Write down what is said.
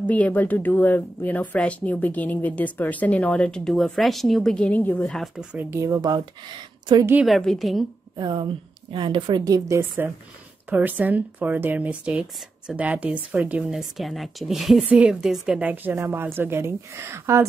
Be able to do a fresh new beginning with this person. In order to do a fresh new beginning, you will have to forgive everything, and forgive this person for their mistakes. So that is, forgiveness can actually save this connection. I'm also getting.